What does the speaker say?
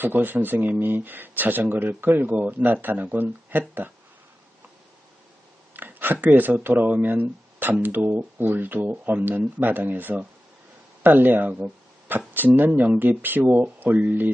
국어 선생님이 자전거를 끌고 나타나곤 했다. 학교에서 돌아오면 담도 울도 없는 마당에서 빨래하고 밥 짓는 연기 피워.